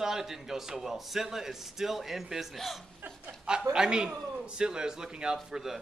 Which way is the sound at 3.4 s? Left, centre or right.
Centre.